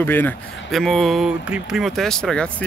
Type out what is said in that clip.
Bene, abbiamo il primo test, ragazzi.